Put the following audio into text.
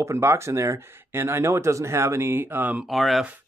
Open box in there, and I know it doesn't have any RF.